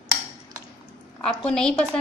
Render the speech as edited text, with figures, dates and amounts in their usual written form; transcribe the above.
आपको नहीं पसंद।